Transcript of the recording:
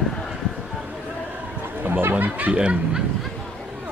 About 1 p.m.